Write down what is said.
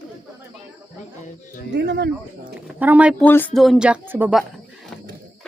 Hindi naman. Parang may pools doon, Jack, sa baba.